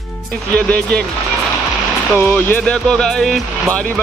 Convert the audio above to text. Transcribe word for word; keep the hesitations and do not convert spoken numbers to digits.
ये देखिए, तो ये देखो गाइस भारी।